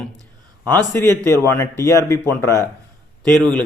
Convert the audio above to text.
ஆசிரியர் தேர்வான டிஆர்பி போன்ற தேர்வுகளுக்கு.